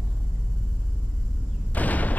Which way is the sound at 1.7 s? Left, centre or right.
Centre.